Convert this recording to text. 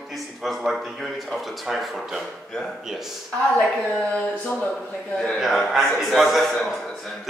This, it was like the unit of the time for them. Yeah? Yes. Ah, like a zonloper, like a. Yeah, and it was a Sand.